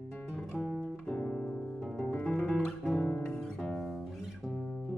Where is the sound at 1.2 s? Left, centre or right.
Left.